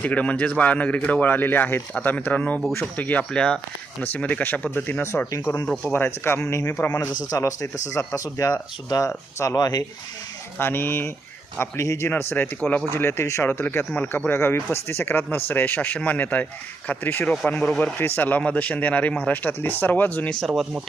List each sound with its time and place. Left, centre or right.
0.0 s speech: centre
5.6 s speech: centre
5.9 s speech: left
6.7 s speech: left
7.3 s speech: left
10.6 s speech: left
11.6 s speech: left
17.4 s speech: centre